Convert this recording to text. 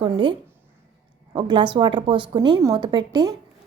ఒక glass water పోసుకుని మూత పెట్టి.